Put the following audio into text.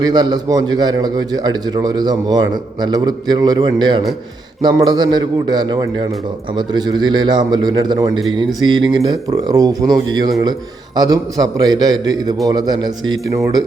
നല്ല സ്പോഞ്ച് കാര്യങ്ങളൊക്കെ വെച്ച് അടിച്ചിട്ടുള്ള ഒരു സംഭവമാണ്. നല്ല വൃത്തിയുള്ളൊരു വണ്ടിയാണ്. നമ്മുടെ തന്നെ ഒരു കൂട്ടുകാരന്റെ വണ്ടിയാണ് കേട്ടോ. അപ്പോൾ തൃശ്ശൂർ ജില്ലയിലെ ആമ്പല്ലൂരിന്റെ അടുത്താണ് വണ്ടി ഇരിക്കുന്നത്. ഇനി സീലിങ്ങിന്റെ റൂഫ് നോക്കിക്കോ നിങ്ങൾ, അതും സെപ്പറേറ്റ് ആയിട്ട് ഇതുപോലെ തന്നെ സീറ്റിനോട്